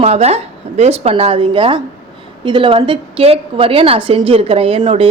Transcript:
மாவை வேஸ்ட் பண்ணாதீங்க. இதில் வந்து கேக் வரையும் நான் செஞ்சுருக்கிறேன். என்னுடைய.